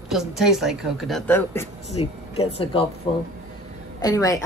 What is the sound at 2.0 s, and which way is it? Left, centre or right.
Speech, centre.